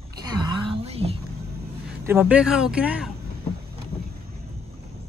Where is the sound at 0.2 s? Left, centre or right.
Centre.